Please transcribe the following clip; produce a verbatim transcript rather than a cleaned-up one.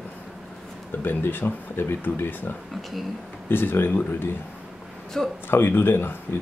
The bandage, huh? Every two days. Uh. Okay. This is very good already. So how you do that? Uh? You